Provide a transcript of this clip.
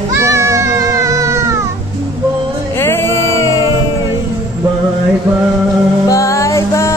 Bye bye. Bye bye.